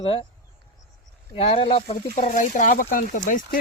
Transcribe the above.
ಯಾರೆಲ್ಲ ಪ್ರಗತಿಪರ ರೈತರು ಆಗ್ಬೇಕಂತ ಬಯಸ್ತೀರಿ.